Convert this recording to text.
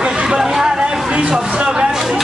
Cuba lihat eh, please observe eh, please.